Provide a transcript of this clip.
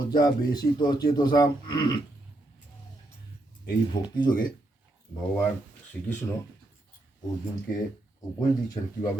বেশিত চেতসাম। এই ভক্তিযোগে ভগবান শ্রীকৃষ্ণ অর্জুনকে উপদেশ দিচ্ছেন কীভাবে।